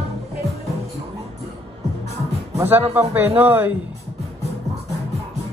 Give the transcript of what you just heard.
Masarap ang Penoy.